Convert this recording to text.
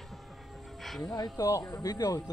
意外とビデオ映